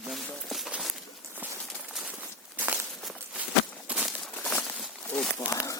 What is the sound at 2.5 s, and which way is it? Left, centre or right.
Walk, right.